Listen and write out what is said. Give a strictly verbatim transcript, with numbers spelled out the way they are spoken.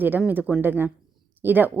இது கொண்டுங்க. இதை.